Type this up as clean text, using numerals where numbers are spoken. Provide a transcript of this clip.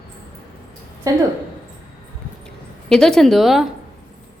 Chandu, ಎದೋ Chandu.